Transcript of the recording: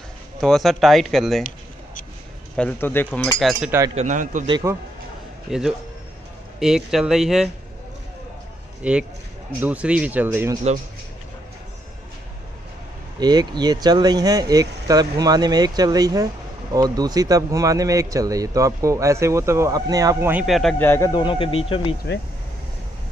थोड़ा सा टाइट कर लें पहले। तो देखो मैं कैसे टाइट करना है। तो देखो ये जो एक चल रही है, एक दूसरी भी चल रही है, मतलब एक ये चल रही है, एक तरफ घुमाने में एक चल रही है और दूसरी तरफ घुमाने में एक चल रही है। तो आपको ऐसे वो तो अपने आप वहीं पे अटक जाएगा दोनों के बीचों बीच में।